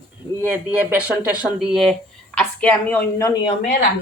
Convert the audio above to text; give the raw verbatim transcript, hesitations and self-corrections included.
ইয়ে দিয়ে, বেসন টেসন দিয়ে। আজকে আমি অন্য নিয়মে রান্না।